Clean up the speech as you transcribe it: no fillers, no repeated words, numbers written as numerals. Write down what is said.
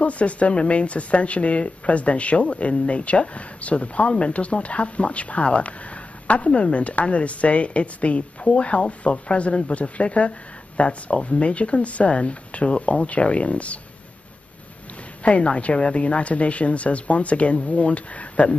System remains essentially presidential in nature, so the parliament does not have much power. At the moment, analysts say it's the poor health of President Bouteflika that's of major concern to Algerians. Hey, in Nigeria, the United Nations has once again warned that